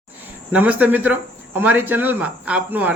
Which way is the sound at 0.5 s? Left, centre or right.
Centre.